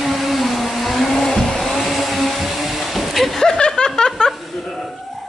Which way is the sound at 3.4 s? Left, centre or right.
Centre.